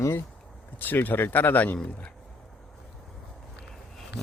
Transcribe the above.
며칠 저를 따라다닙니다.